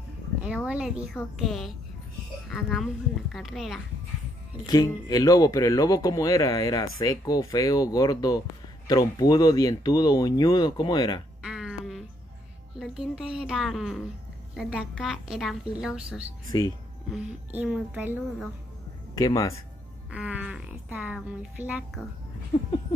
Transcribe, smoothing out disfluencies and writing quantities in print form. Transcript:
El lobo le dijo que hagamos una carrera. ¿Quién? El lobo, pero el lobo ¿cómo era? ¿Era seco, feo, gordo, trompudo, dientudo, uñudo? ¿Cómo era? Los dientes eran, los de acá eran filosos. Sí. Y muy peludo. ¿Qué más? Estaba muy flaco.